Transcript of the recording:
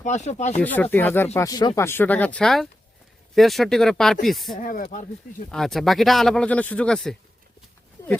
500। 63,500, 500 টাকা ছাড়, 63 করে পার পিস। হ্যাঁ ভাই, পার পিস 63। আচ্ছা, বাকিটা আলাপ আলোচনার সুযোগ আছে।